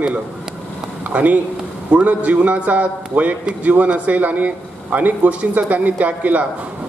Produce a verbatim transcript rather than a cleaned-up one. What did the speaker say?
नेलं आणि पूर्ण जीवनाचा, वैयक्तिक जीवन असेल आणि अनेक गोष्टींचा त्यांनी त्याग केला.